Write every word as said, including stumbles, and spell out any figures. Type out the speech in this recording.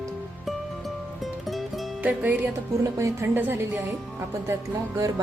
तर कैरी आता पूर्णपणे थंड झालेली आहे. आपण त्यातला गर.